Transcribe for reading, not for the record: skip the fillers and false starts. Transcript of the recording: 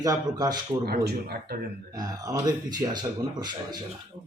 প্রকাশ করবই। 8টা কেন্দ্রে। হ্যাঁ, আমাদের পিছিয়ে আসার কোনো প্রশ্ন আসে না।